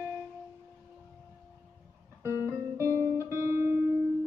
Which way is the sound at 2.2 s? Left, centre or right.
Right.